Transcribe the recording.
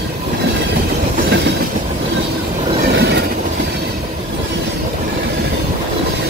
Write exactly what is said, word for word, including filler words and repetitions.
(no speech)